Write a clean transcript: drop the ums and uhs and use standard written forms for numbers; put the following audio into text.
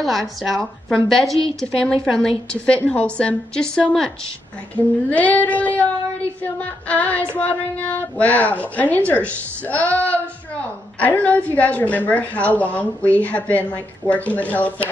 Lifestyle, from veggie to family friendly to fit and wholesome, just so much. I can literally already feel my eyes watering up. Wow, onions are so strong. I don't know if you guys remember how long we have been working with HelloFresh.